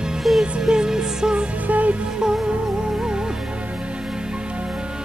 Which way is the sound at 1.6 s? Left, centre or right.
Right.